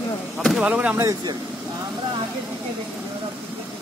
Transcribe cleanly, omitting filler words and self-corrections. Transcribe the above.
সবচেয়ে ভালো করে আমরা দেখছি আর কি। আমরা আগে থেকে দেখছি।